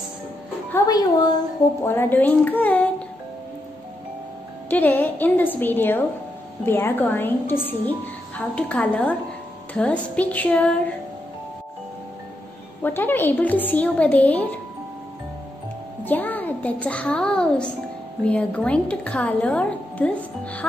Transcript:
How are you all? Hope all are doing good. Today in this video, we are going to see how to color this picture. What are you able to see over there? Yeah, that's a house. We are going to color this house.